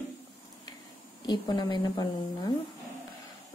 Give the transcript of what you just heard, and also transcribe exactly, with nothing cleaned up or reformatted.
இப்போ நம்ம என்ன பண்ணணும்னா,